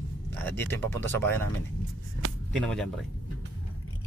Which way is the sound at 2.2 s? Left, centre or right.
Right.